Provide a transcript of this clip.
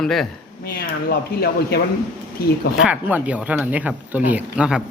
เด้อ แม่รอบที่แล้วก็แค่วันที่ก็ ขาดงวดเดียวเท่านั้นนี่ครับ ตัวเลขเนาะครับ